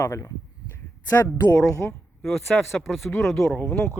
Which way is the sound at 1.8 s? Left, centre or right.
Left.